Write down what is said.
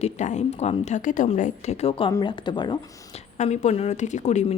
Time কম থাকে তোমরা এর থেকেও কম রাখতে পারো। আমি 15 থেকে 20 মিনিট।